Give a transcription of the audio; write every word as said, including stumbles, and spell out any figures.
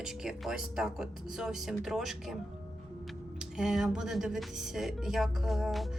Ось так от зовсім трошки. Буду дивитися, як.